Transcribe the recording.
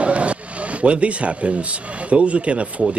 When this happens, those who can afford